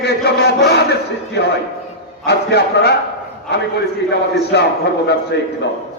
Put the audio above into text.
যত অপরাধের সৃষ্টি হয়, আজকে আপনারা, আমি বলেছি জামাত ইসলাম ধর্ম ব্যবসায়ী একটি দল।